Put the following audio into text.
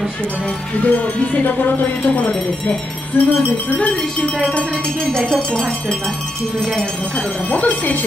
してのね、腕を見せどころというところでですね、スムーズにスムーズに周回を重ねて現在トップを走っております。チームジャイアントの門田元選手。